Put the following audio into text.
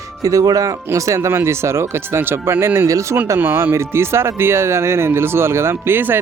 ఇది కూడా వస్తే ఎంతమంది తీస్తారు ఖచ్చితంగా చెప్పండి, నేను తెలుసుకుంటాను మామ. మీరు తీస్తారా తీయదా అనేది నేను తెలుసుకోవాలి కదా ప్లీజ్.